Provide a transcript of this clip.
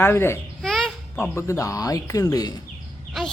രാവിലെ പപ്പക്ക് ദാഹിക്കുണ്ട്.